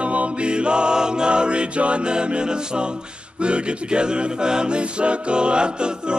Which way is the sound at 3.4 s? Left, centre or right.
Right.